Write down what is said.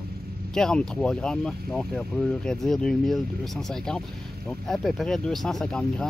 43 grammes, donc on pourrait dire 2250. Donc à peu près 250 grammes.